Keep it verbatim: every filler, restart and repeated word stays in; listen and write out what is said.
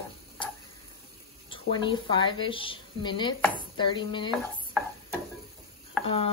twenty-five-ish minutes, thirty minutes. Um,